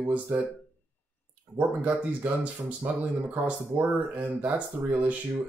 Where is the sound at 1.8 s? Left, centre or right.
Right.